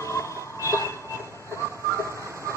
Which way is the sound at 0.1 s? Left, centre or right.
Left.